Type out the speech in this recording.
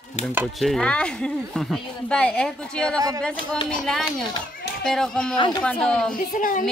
De un cuchillo. Ah, vaya, ese cuchillo lo compré hace como 1000 años. Pero como cuando mi